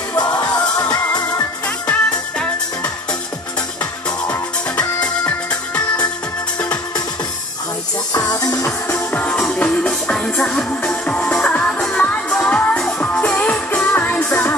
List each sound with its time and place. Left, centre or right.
0.1 s music: left
1.9 s music: centre
4.3 s music: centre
8.8 s music: left
9.4 s music: centre; by 14.5 s left